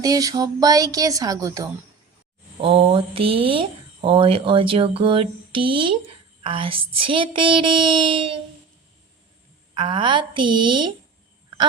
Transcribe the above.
সবাইকে স্বাগতম। অতে অয় অজগরটি আসছে তেড়ে। আতে।